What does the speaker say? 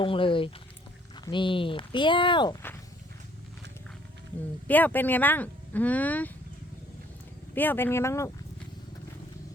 งเลย นี่ เปรี้ยว เปรี้ยวเป็นไงบ้าง เปรี้ยวเป็นไงบ้างลูก?